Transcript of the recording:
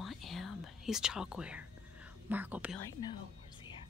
Want him. He's chalkware. Mark will be like, no, where's he at?